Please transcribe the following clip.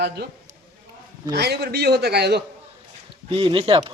જો આની ઉપર બીજો હોતો કાંઈ જો. પી નથી આ.